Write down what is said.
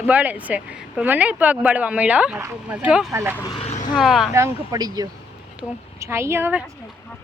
બળે છે, પણ મને પગ બળવા મળ્યા હો. જો. હા. ડંખ પડી ગયો. તો જઈએ હવે.